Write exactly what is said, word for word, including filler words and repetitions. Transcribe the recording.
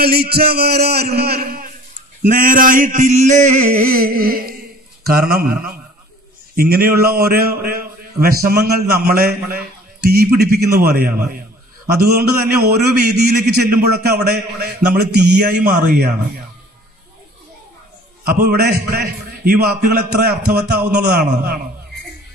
കളിച്ചവരാരും നേരായിട്ടില്ലേ. കാരണം ഇങ്ങനെയുള്ള ഓരോ വിഷമങ്ങൾ നമ്മളെ തീ പിടിപ്പിക്കുന്ന പോലെയാണ്. അതുകൊണ്ട് തന്നെ ഓരോ വേദിയിലേക്ക് ചെല്ലുമ്പോഴൊക്കെ അവിടെ നമ്മൾ തീയായി മാറുകയാണ്. അപ്പൊ ഇവിടെ ഈ വാക്കുകൾ എത്ര അർത്ഥവത്താവുന്നുള്ളതാണ്.